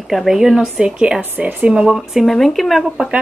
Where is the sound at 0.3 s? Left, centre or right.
Centre.